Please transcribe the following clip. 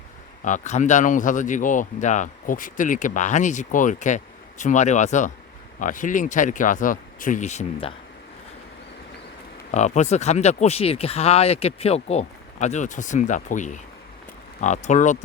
감자 농사도 지고 이제 곡식들 이렇게 많이 짓고 이렇게 주말에 와서 힐링차 이렇게 와서 즐기십니다. 벌써 감자꽃이 이렇게 하얗게 피었고 아주 좋습니다. 보기. 돌로.